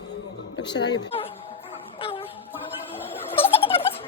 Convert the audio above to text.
Böyle bir şeyler yapıyorum.